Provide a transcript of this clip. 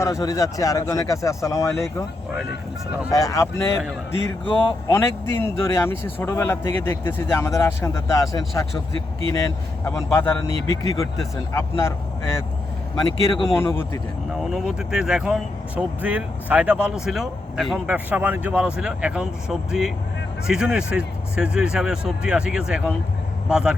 সরাসরি যাচ্ছি আরেকজনের কাছে। আসসালামু আলাইকুম। ওয়ালাইকুম সালাম। আপনি দীর্ঘ অনেক দিন ধরে আমি সে ছোটবেলা থেকে দেখতেছি যে আমাদের আশকান্দাতে আসেন, শাকসবজি কিনেন এবং বাজারে নিয়ে বিক্রি করতেছেন। আপনার মানে কিরকম অনুভূতিটা? না, অনুভূতিতে যখন সবজির চাহিদা ভালো ছিল, এখন ব্যবসা বাণিজ্য ভালো ছিল। এখন সবজি সিজনের হিসাবে সবজি আসি গেছে, এখন বাজার।